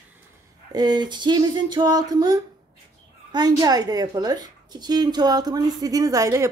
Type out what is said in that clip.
Çiçeğimizin çoğaltımı hangi ayda yapılır? Çiçeğin çoğaltımını istediğiniz ayda yapılır.